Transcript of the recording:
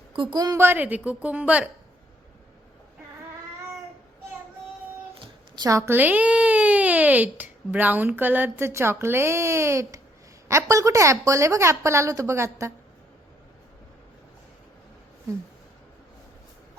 Cucumber आहे ते, cucumber. Chocolate, brown कलरचं चॉकलेट. ॲपल कुठे? ॲपल आहे बघ, ॲपल आलो होतं बघ आत्ता.